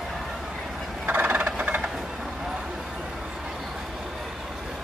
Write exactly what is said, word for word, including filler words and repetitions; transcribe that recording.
(no speech)